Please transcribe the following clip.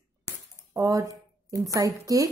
or inside cake.